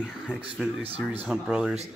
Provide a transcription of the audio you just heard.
Xfinity Series Hunt Brothers.